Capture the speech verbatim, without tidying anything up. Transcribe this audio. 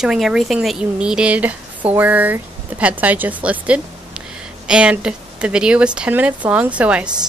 Showing everything that you needed for the pets I just listed. And the video was ten minutes long, so I